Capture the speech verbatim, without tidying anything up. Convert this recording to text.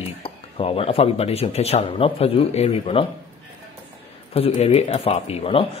ဟိုပါ F R P partition ဖြတ်ချမယ်ပေါ့နော်။ F S U erase ပေါ့နော်။ F S U erase F R P ပေါ့နော်။